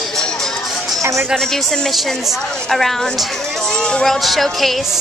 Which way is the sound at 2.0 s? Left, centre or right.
Centre.